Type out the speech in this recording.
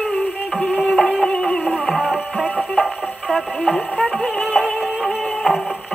जिंदगी में मोहब्बत कभी कभी।